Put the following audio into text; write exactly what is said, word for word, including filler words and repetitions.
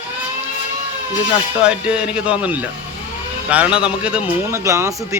ഇത് നഷ്ടമായിട്ട് എനിക്ക് തോന്നുന്നില്ല. കാരണം നമുക്കിത് മൂന്ന് ഗ്ലാസ്.